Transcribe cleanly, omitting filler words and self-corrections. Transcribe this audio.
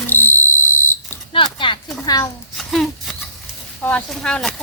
นอกจากซุมเฮา เพราะว่าซุมเฮาน่ะ